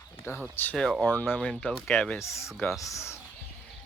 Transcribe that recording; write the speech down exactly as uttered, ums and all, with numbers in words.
এটা হচ্ছে ornamental cabbage গাছ।